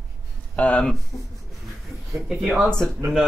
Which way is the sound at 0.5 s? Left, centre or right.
Left.